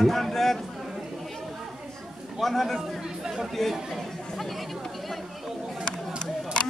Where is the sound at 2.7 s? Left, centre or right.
Centre.